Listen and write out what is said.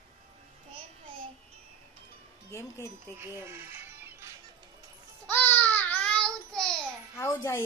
Game खेलते, game. आओ जाई.